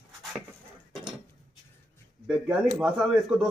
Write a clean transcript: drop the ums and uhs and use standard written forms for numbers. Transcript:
वैज्ञानिक भाषा में इसको।